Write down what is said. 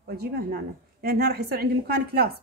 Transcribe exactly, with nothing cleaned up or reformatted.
واجيبه هنا، لأن هنا راح يصير عندي مكان clasp.